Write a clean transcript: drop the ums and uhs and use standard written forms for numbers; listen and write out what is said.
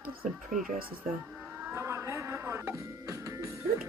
Those are some pretty dresses though. Look